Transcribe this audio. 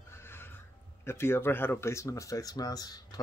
If you ever had a basement effects mask,